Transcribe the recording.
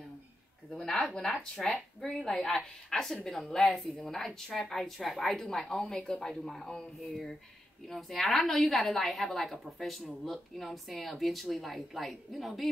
Cause when I trap, Bree, like I should have been on the last season. When I trap, I trap. I do my own makeup. I do my own hair. You know what I'm saying? And I know you gotta like have a professional look. You know what I'm saying? Eventually, like you know, be.